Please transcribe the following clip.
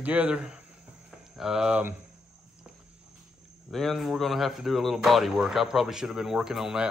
Together. Then we're gonna have to do a little body work. I probably should have been working on that.